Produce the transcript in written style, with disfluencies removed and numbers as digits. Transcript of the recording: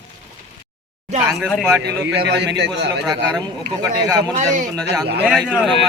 కాంగ్రెస్ పార్టీలో పెట్టిన మేనిఫెస్టోల ప్రకారం ఒక్కొక్కటిగా అమలు జరుగుతున్నది. అందులో రైతు రుణమాఫీ.